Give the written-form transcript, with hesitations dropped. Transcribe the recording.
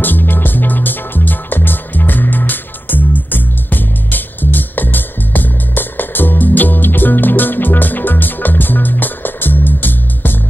(no speech)